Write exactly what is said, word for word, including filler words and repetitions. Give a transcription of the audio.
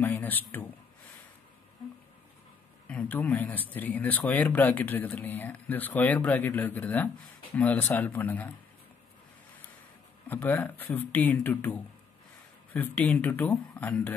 minus two into minus three இந்த square bracket இருக்குது இல்லைங்க இந்த ஸ்கொயர் ப்ராக்கெட்டில் இருக்கிறத முதல்ல சால்வ் பண்ணுங்கள் அப்போ fifty into two fifty into two hundred.